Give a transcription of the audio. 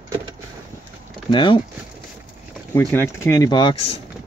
Now, we connect the candy box.